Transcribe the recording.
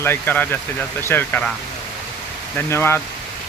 Like करा, जास्तीत जास्त शेअर करा. धन्यवाद.